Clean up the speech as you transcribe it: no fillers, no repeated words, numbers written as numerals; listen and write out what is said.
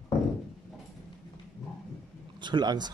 Zu langsam.